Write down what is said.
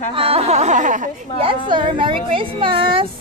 Yes, sir. Merry Christmas.